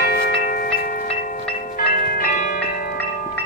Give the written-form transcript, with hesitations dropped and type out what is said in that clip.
(no speech)